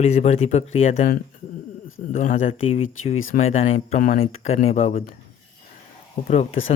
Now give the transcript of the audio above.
Police भरती प्रक्रिया 2023-24 मैदाने प्रमाणित करण्याबाबत. उपरोक्त.